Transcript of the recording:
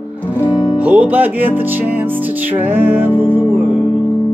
Hope I get the chance to travel the world.